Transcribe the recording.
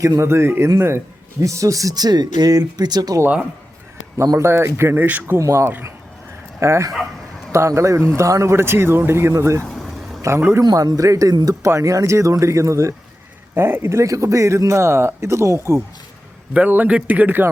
എന്ന് വിശ്വസിച്ച് ഏൽപ്പിച്ചിട്ടുള്ള നമ്മളുടെ ഗണേഷ് കുമാർ, താങ്കൾ എന്താണ് ഇവിടെ ചെയ്തുകൊണ്ടിരിക്കുന്നത്? താങ്കളൊരു മന്ത്രിയായിട്ട് എന്ത് പണിയാണ് ചെയ്തുകൊണ്ടിരിക്കുന്നത്? ഇതിലേക്കൊക്കെ വരുന്ന ഇത് നോക്കൂ, വെള്ളം കെട്ടിക്കെടുക്കുകയാണ്.